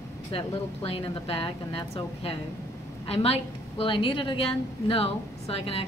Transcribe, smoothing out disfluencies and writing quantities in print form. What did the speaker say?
That little plane in the back, and that's okay. I might, will I need it again? No, so I can actually